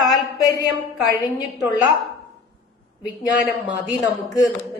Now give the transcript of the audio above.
താല്പര്യം കഴിഞ്ഞിട്ടുള്ള വിജ്ഞാനം മതി നമുക്ക്.